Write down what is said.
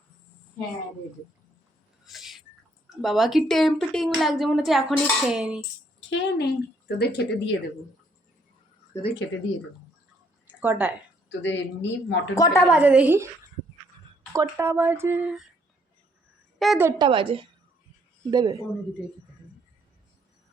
হ্যাঁ, রেডি। বাবা, কি টেম্পটিং লাগছে, মনে হচ্ছে এখনই খেয়ে নি। খেয়ে নে, তোদের খেতে দিয়ে দেবো, তোদের খেতে দিয়ে দেবো। কটায়? তোদের এমনি মটন। কটা বাজে দেখি, কটা বাজে? এ 1:30 বাজে, দেবে? 1:45 খেতে দেবো।